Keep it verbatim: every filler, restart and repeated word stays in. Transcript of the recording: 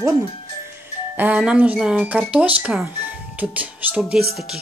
Нам нужна картошка. Тут штук десять таких.